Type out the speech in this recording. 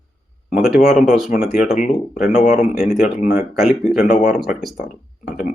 మొదటి వారం ప్రదర్శించిన థియేటర్లు రెండవ వారం ఎన్ని థియేటర్లు ఉన్నాయో కలిపి రెండవ వారం ప్రకటిస్తారు. అంటే.